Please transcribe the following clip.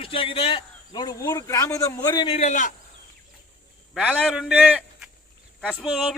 ಸೃಷ್ಟಿಯಾಗಿದೆ ನೋಡಿ. ಊರು ಗ್ರಾಮದ ಮೋರಿ ನೀರೆಲ್ಲ ಬ್ಯಾಲಾರುಂಡಿ ಕಸ್ಬಾ.